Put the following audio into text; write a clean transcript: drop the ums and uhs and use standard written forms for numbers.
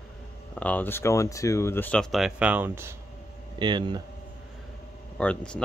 I'll just go into the stuff that I found in, or it's